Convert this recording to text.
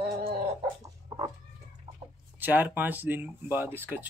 4-5 दिन बाद इसका।